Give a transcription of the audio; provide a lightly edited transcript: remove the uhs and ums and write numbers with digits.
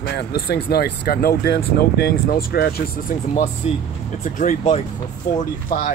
Man, this thing's nice. It's got no dents, no dings, no scratches. This thing's a must-see. It's a great bike for 45.